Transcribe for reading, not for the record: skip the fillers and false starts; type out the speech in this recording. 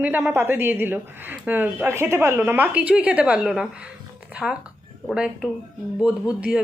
আমার পাতে দিয়ে দিল, আর খেতে পারলো না মা, কিছুই খেতে পারলো না। থাক, ওরা একটু বোধ বুদ্ধি হবে।